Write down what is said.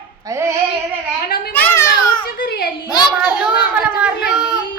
म्हणा मी माझ्या मावरच्या घरी आली. मला मारलं, मला मारलं.